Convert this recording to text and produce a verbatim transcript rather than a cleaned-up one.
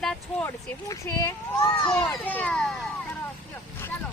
છોડ છે. શું છે? છોડ છે. સરસ, લ્યો. ચાલો.